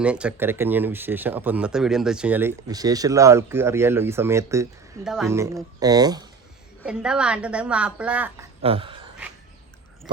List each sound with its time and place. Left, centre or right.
0.0 s a woman's voice: centre
8.6 s speech: centre